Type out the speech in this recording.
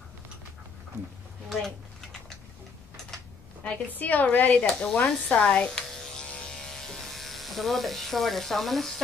Length. I can see already that the one side is a little bit shorter, so I'm going to